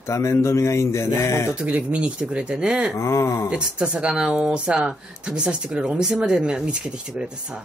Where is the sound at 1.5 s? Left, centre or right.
Centre.